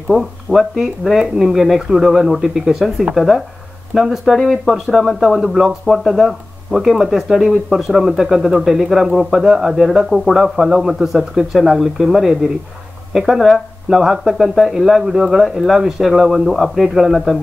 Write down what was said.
ಒತ್ತಿದ್ರೆ ನಿಮಗೆ ನೆಕ್ಸ್ಟ್ ವಿಡಿಯೋಗಳ ನೋಟಿಫಿಕೇಶನ್ ಸಿಗ್ತದೆ. ನಮ್ಮದು ಸ್ಟಡಿ ವಿತ್ ಪರಶುರಾಮ್ ಅಂತ ಒಂದು ಬ್ಲಾಗ್ ಸ್ಪಾಟ್ ಅದ. ಓಕೆ, ಮತ್ತು ಸ್ಟಡಿ ವಿತ್ ಪರಶುರಾಮ್ ಅಂತಕ್ಕಂಥದ್ದು ಟೆಲಿಗ್ರಾಮ್ ಗ್ರೂಪ್ ಅದ. ಅದೆರಡಕ್ಕೂ ಕೂಡ ಫಾಲೋ ಮತ್ತು ಸಬ್ಸ್ಕ್ರಿಪ್ಷನ್ ಆಗಲಿಕ್ಕೆ ಮರೆಯದಿರಿ. ಯಾಕಂದ್ರೆ ನಾವು ಹಾಕ್ತಕ್ಕಂಥ ಎಲ್ಲ ವಿಡಿಯೋಗಳ ಎಲ್ಲ ವಿಷಯಗಳ ಒಂದು ಅಪ್ಡೇಟ್ಗಳನ್ನು ತಮಗೆ.